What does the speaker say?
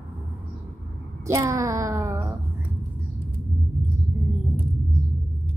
Go.